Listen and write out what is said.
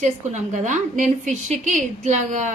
చేసుకున్నాం కదా, నేను ఫిష్కి ఇట్లాగా.